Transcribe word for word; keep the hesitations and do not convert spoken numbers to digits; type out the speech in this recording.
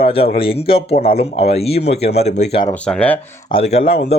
ராஜா அவர்கள் எங்கே போனாலும் அவர் ஈ மொய்க்கிற மாதிரி மொய்க்க ஆரம்பிச்சிட்டாங்க. அதுக்கெல்லாம் வந்து.